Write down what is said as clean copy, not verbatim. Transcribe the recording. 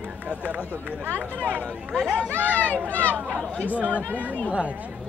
È atterrato bene sulla spalla lì. Dai, Ci sono. In braccio.